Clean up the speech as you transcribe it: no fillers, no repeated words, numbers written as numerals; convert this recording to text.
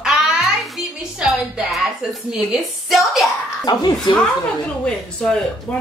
I beat Michelle and Dad, so it's me against Sylvia. I think How am I gonna win? So 1,